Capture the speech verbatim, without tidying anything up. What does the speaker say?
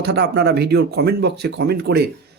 কথাটা আপনারা ভিডিওর কমেন্ট বক্সে কমেন্ট করে।